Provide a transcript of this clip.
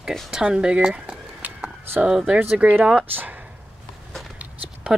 A ton bigger. So there's the Graydots. Let's put